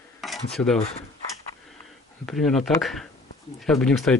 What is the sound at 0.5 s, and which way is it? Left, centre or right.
Speech, centre.